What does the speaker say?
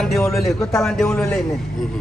Den wololen ko talan den wololen ne.